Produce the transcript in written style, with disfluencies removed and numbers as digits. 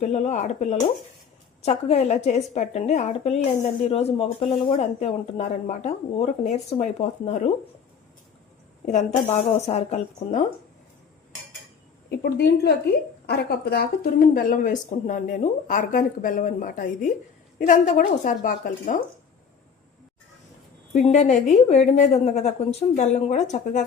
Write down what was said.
పిల్లలు, ఆడపిల్లలు చక్కగా ఇలా చేసి పెట్టండి. ఆడపిల్లలు ఏంటంటే ఈరోజు మగపిల్లలు కూడా అంతే ఉంటున్నారనమాట, ఊరకు నీరసం అయిపోతున్నారు. ఇదంతా బాగా ఒకసారి కలుపుకుందాం. ఇప్పుడు దీంట్లోకి అరకప్పు దాకా తురిమిన బెల్లం వేసుకుంటున్నాను నేను, ఆర్గానిక్ బెల్లం అనమాట ఇది. ఇదంతా కూడా ఒకసారి బాగా కలుపుదాం. పిండి అనేది వేడి మీద ఉంది కదా, కొంచెం బెల్లం కూడా చక్కగా.